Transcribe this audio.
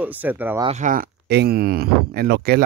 Se trabaja en lo que es la